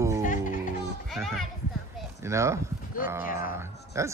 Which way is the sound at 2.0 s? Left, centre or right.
Centre.